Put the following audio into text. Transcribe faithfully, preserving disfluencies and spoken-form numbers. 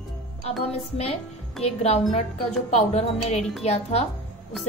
अब हम इसमें ये ग्राउंडनट का जो पाउडर हमने रेडी किया था उसे।